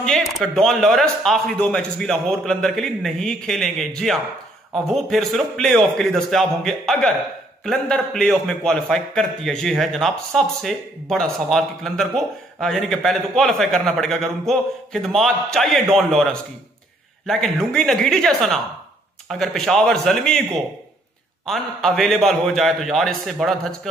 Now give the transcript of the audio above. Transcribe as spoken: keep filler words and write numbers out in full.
समझे कि don Lawrence आखिरी दो मैचेस भी लाहौर कलंदर के लिए नहीं खेलेंगे। जी हां, और वो फिर सिर्फ प्ले ऑफ के लिए दस्तयाब होंगे अगर कलंदर प्ले ऑफ में क्वालिफाई करती है। ये है जनाब सबसे बड़ा सवाल कि कलंदर को यानी कि पहले तो क्वालिफाई करना पड़ेगा अगर उनको खिदमात चाहिए डॉन लॉरेंस की। लेकिन लुंगी नगीडी जैसा नाम अगर पेशावर ज़ल्मी को अनअवेलेबल हो जाए तो यार इससे बड़ा धचका।